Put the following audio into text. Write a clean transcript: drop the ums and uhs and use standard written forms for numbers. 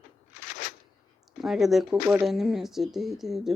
আগে দেখবো কয়টা এনিমি আছে, দেখি দেখি।